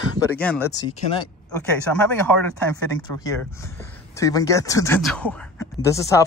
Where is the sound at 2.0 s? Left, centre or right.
Centre.